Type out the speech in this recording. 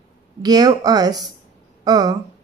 Gave us a.